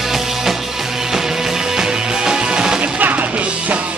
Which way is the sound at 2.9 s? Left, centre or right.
Right.